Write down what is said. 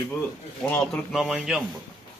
Bu 16'lık Namangan bu.